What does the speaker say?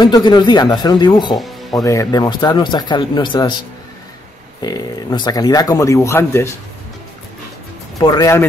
Momento que nos digan de hacer un dibujo o de demostrar nuestra calidad como dibujantes, pues realmente.